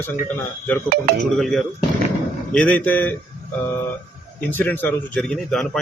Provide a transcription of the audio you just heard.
సంఘటన జరగకుండా చూడగలిగారు. ఏదైతే ఇన్సిడెంట్స్ ఆ రోజు జరిగినాయి, దానిపైన.